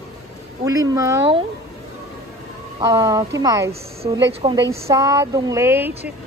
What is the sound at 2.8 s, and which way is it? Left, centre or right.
Speech, centre.